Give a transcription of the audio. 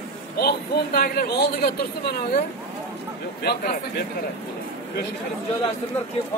Oq fondagilar oldiga tursin mana bu. Yo'q, bu yoqqa qarab, bu yoqqa qarab. Joylashtiringlar, keyin.